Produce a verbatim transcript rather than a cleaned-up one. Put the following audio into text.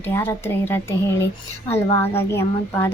ಯಾರ ಹತ್ರ ಇರತ್ತೆ ಹೇಳಿ ಅಲ್ವಾ? ಹಾಗಾಗಿ ಅಮ್ಮನ ಪಾದ.